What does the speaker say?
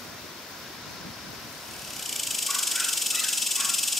(no speech)